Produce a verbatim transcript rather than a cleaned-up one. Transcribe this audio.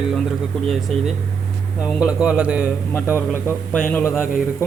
வந்திருக்கக்கூடிய செய்தி உங்களுக்கோ அல்லது மற்றவர்களுக்கோ பயனுள்ளதாக இருக்கும்.